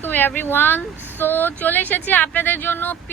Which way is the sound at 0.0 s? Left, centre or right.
Centre.